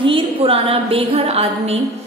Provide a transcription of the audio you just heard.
हीर पुराना बेघर आदमी।